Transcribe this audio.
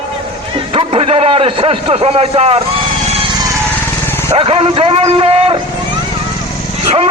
যুদ্ধ যাবার শ্রেষ্ঠ সময় তার। এখন জগন্নাথ।